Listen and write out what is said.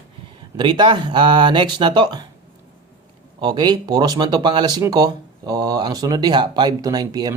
Drita, next na to. Okay, puros man to pang alas 5. So, ang sunod diha 5 to 9 PM.